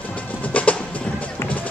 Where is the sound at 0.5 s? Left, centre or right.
Left.